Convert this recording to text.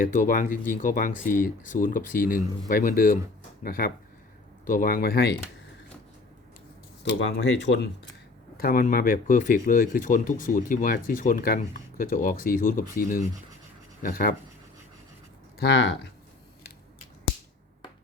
ตัววางจริงๆ ก็วาง 40 กับ 41 ไว้เหมือนเดิมนะครับ ตัววางไว้ให้ชน ถ้ามันมาแบบ perfect เลยคือชนทุกสูตรที่มาที่ชนกันก็จะออก 40 กับ 41 นะครับ ถ้า